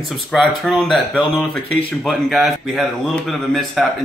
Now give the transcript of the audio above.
Subscribe, turn on that bell notification button, guys. We had a little bit of a mishap.